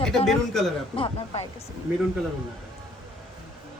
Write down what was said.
এটা maroon colour আপু। ভাই, আপনার পায়ের কাছে। মেরুন কালার ওড়নাটা।